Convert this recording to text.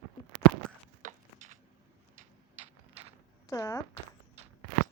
Так. Так.